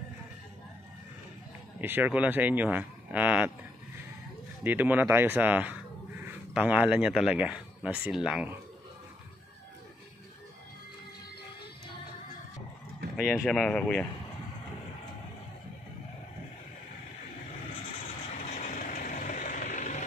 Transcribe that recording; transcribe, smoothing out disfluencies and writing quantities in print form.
I-share ko lang sa inyo ha. At dito muna tayo sa pangalan niya talaga na Silang. Ayan siya mga kakuya.